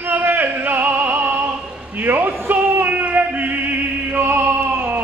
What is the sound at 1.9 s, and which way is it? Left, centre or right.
Male singing, right.